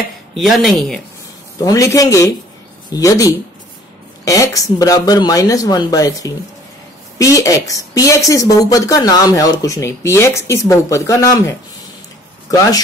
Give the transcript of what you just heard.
या नहीं है। तो हम लिखेंगे यदि x बराबर -1/3 px इस बहुपद का नाम है और कुछ नहीं, px इस बहुपद का नाम है, का।